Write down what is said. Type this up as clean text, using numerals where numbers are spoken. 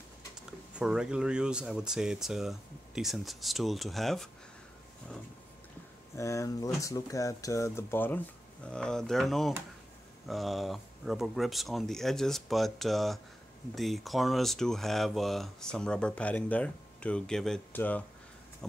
For regular use, I would say it's a decent stool to have. And let's look at the bottom. There are no rubber grips on the edges, but the corners do have some rubber padding there to give it a